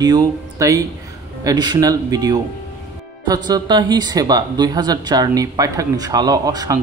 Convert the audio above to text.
BDO tei additional BDO. Swachhata Hi Seva 2004 ni paithakni salo o.